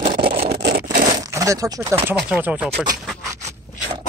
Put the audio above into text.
안돼, 탈출했다. 잡아, 잡아, 잡아, 잡아, 빨리.